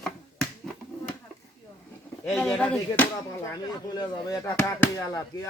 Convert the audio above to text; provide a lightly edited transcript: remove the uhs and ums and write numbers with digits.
এই এটা দেখে তোরা পালা, আমি চলে যাবো। এটা কাকড়ি আলা কি।